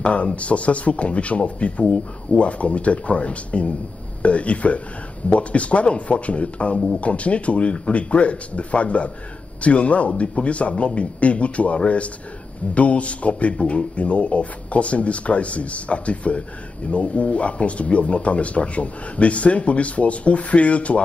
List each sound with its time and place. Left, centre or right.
0.0 s speech: left